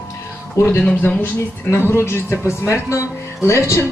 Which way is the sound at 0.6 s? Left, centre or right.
Left.